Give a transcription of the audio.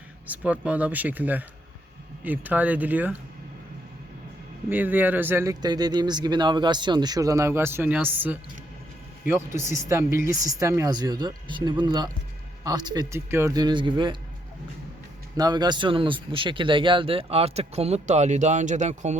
Sport moda bu şekilde iptal ediliyor. Bir diğer özellik de dediğimiz gibi navigasyondu. Şurada navigasyon yazısı yoktu. Sistem, bilgi sistem yazıyordu. Şimdi bunu da aktif ettik. Gördüğünüz gibi navigasyonumuz bu şekilde geldi. Artık komut da alıyor. Daha önceden komut